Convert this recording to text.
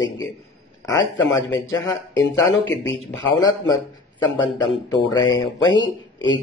देंगे। आज समाज में जहां इंसानों के बीच भावनात्मक संबंध दम तोड़ रहे हैं, वहीं एक।